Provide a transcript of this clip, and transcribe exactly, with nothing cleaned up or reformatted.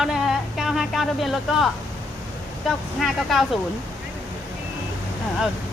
นะฮะเก้าห้าเก้าทะเบียนรถก็ เก้าห้าเก้าเก้าศูนย์ เอา